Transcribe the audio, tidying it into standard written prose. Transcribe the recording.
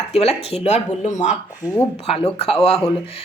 রাত্রিবেলা খেলো আর বললো, মা খুব ভালো খাওয়া হলো।